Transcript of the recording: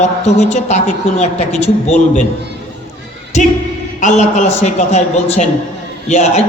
অর্থ হচ্ছে তাকে কোনো একটা কিছু বলবেন। ঠিক আল্লাহ তাআলা সেই কথাই বলছেন, ইয়া।